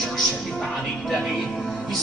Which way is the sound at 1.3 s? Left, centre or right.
Centre.